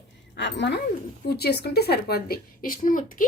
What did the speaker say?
మనం పూజ చేసుకుంటే సరిపోద్ది. విష్ణుమూర్తికి.